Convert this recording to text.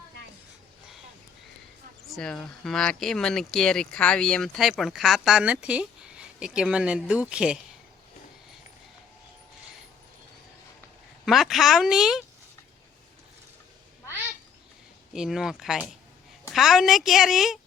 જો માં કે મને કેરી ખાવી એમ થાય પણ ખાતા નથી, એ કે મને દુખે. માં ખાવની, એ ન ખાય. ખાવ ને કેરી.